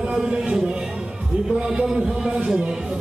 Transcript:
Abi Gençova, İmparator İrfan Bençova.